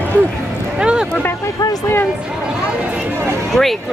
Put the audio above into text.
Oh look, we're back by Cars Land. Great.